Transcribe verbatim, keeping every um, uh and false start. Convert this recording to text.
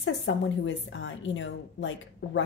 As someone who is, uh, you know, like